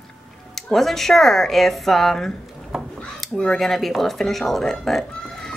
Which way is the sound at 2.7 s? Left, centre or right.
Centre.